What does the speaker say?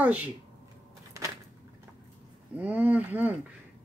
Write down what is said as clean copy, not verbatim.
Algae.